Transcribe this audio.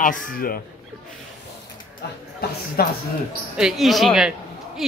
大师啊！大师大师！哎，疫情哎，疫。